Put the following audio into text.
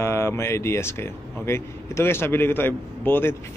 May ideas kayo. Okay? Ito guys, nabili ko to. I bought it.